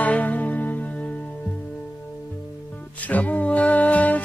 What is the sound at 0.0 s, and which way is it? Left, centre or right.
Music, left.